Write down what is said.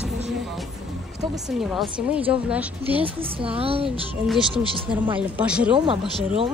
Кто бы сомневался, мы идем в наш бизнес-лаунж. Я надеюсь, что мы сейчас нормально пожрем, обожрем.